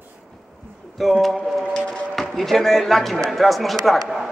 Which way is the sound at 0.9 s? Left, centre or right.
Centre.